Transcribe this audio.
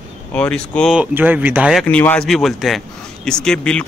और इसको जो है विधायक निवास भी बोलते हैं। इसके बिल्कुल।